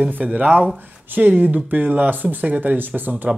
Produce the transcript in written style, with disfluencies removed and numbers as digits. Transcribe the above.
Federal, gerido pela Subsecretaria de Inspeção do Trabalho.